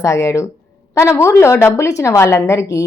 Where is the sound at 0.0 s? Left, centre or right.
Left.